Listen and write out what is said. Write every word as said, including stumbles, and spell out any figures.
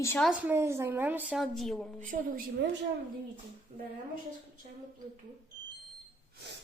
І зараз ми займемося ділом. Все, друзі, ми вже, дивіться, беремо, зараз включаємо плиту.